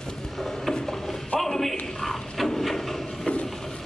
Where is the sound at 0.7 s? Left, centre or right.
Centre.